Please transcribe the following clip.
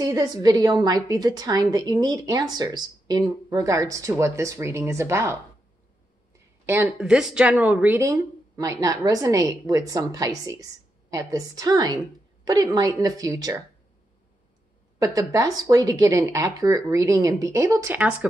See, this video might be the time that you need answers in regards to what this reading is about. And this general reading might not resonate with some Pisces at this time, but it might in the future. But the best way to get an accurate reading and be able to ask a